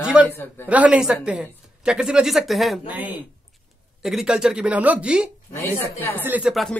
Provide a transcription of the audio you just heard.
जीवन रह नहीं सकते हैं। क्या कृषि बिना जी सकते हैं? नहीं। एग्रीकल्चर के बिना हम लोग जी नहीं सकते। इसीलिए इसे प्राथमिक।